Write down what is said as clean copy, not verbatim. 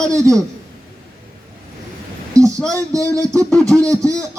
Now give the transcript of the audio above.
Ediyor. İsrail devleti bu cüreti